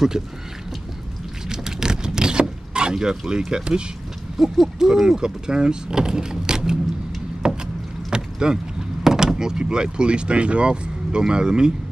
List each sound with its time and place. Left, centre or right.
0.2 s speech: centre
1.5 s vehicle: centre
4.4 s speech: centre
7.4 s rowboat: right
9.0 s speech: centre